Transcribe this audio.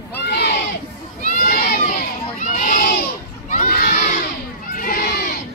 6, 7, 8, 9, 10.